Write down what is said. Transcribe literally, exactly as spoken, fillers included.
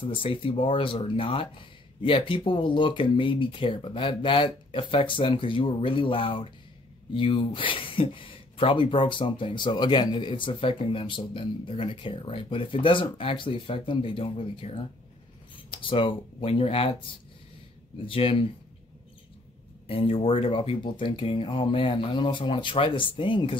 To the safety bars or not, yeah, people will look and maybe care, but that, that affects them 'cause you were really loud. You probably broke something. So again, it, it's affecting them, so then they're gonna care, right? But if it doesn't actually affect them, they don't really care. So when you're at the gym and you're worried about people thinking, oh man, I don't know if I wanna try this thing 'cause